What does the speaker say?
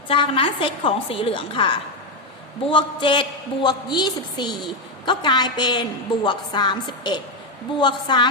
จากนั้นเซตของสีเหลืองค่ะ บวก 7 บวก 24 ก็กลายเป็นบวก 31 บวก